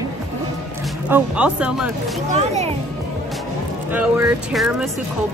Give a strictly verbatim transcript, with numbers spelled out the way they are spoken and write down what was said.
Oh, also look. Our tiramisu cold.